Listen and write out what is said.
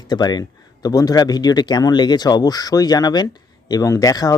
দেখতে পারেন। তো বন্ধুরা, ভিডিওটি কেমন লেগেছে অবশ্যই জানাবেন এবং দেখা হবে।